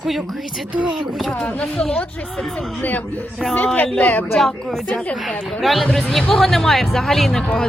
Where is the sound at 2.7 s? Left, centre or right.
Left.